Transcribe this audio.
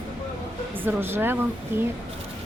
З рожевим і